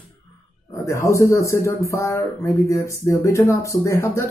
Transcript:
The houses are set on fire, maybe they're beaten up, so they have that.